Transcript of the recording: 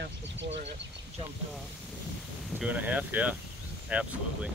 Before it jumped off. 2.5, yeah, absolutely.